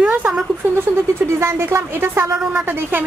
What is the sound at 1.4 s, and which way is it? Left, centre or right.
Speech, right.